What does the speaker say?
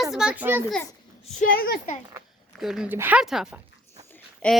Bak şurası. Şurayı göster. Gördüğünüz gibi her tarafa.